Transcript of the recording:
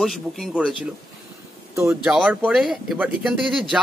Ghosh booking করেছিল। তো যাওয়ার পরে এবার এখান থেকে যে